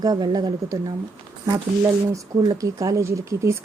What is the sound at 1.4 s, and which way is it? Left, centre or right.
A woman's voice, right.